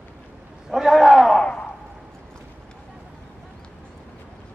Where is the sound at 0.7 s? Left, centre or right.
Centre.